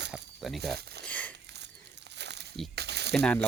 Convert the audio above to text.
ครับ ตอนนี้ก็ อีกไม่นานเรา